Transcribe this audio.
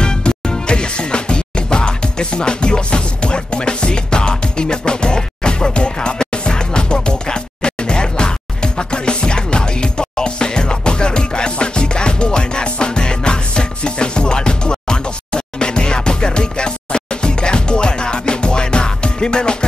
Ella es una diva, es una diosa, su cuerpo me excita y me provoca, provoca besarla, provoca tenerla, acariciarla y poseerla, porque rica esa chica, es buena esa nena, sexy, sensual cuando se menea, porque rica esa chica, es buena, bien buena, y menos que